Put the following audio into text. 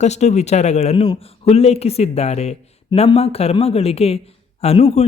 ಸಾಕಷ್ಟು ವಿಚಾರಗಳನ್ನು ಉಲ್ಲೇಖಿಸಿದ್ದಾರೆ. ನಮ್ಮ ಕರ್ಮಗಳಿಗೆ ಅನುಗುಣ.